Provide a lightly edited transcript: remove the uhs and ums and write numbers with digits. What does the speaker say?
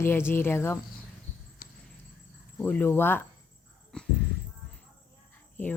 വലിയ ജീരകം, ഉലുവ.